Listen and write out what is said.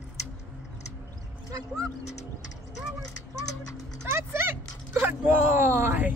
Jack, walk. Forward, forward. That's it. Good boy.